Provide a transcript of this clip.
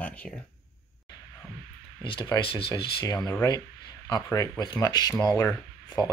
Here. These devices, as you see on the right, operate with much smaller volume.